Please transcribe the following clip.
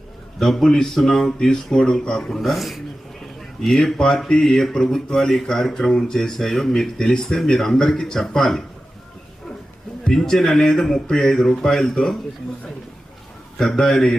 డబ్బులు ఇస్తున్నాం తీసుకోవడం కాకుండా ఏ పార్టీ ఏ ప్రభుత్వాలు ఈ కార్యక్రమం చేశాయో మీకు తెలిస్తే మీరు అందరికీ చెప్పాలి. పింఛన్ అనేది 35 రూపాయలతో పెద్ద ఆయన.